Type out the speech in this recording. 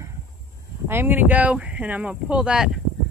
I am gonna go and I'm gonna pull that.